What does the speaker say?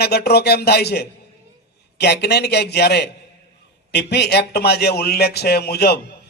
ગટરો કેમ થાય છે? ક્યાંક ને ક્યાંક જ્યારે ટીપી એક્ટમાં જે ઉલ્લેખ છે એ મુજબ.